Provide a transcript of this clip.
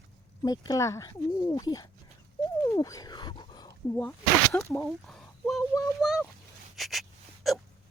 ไม่กล้าอู้เฮีย อู้ ว้าวมองว้าวว้าวว้าว